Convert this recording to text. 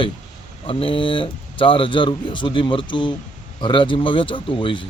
અને 4000 રૂપિયા સુધી મરચું હરાજીમાં વેચાતું હોય છે.